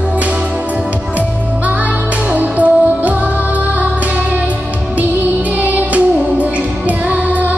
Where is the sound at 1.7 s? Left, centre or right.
Right.